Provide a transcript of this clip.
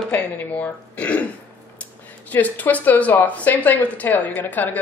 Pain anymore. Just twist those off. Same thing with the tail. You're going to kind of